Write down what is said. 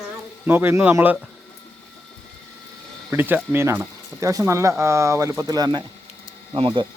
നോക്കൂ, ഇന്ന് നമ്മൾ പിടിച്ച മീനാണ്. അത്യാവശ്യം നല്ല വലുപ്പത്തിൽ തന്നെ നമുക്ക്.